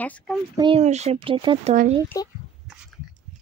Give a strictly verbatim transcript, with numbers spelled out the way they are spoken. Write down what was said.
Мы уже приготовили.